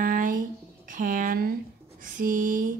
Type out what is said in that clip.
I can see.